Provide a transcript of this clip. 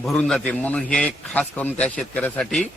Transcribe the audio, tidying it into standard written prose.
भरून जातील. म्हणून हे खास करून त्या शेतकऱ्यासाठी.